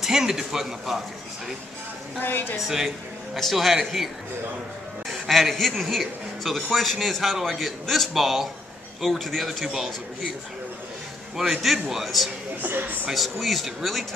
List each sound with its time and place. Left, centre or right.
0.0 s a man's voice: centre
2.1 s a woman's voice: left
3.3 s a man's voice: centre
5.3 s a man's voice: centre
11.3 s a man's voice: centre
12.6 s speech: right
13.1 s a man's voice: centre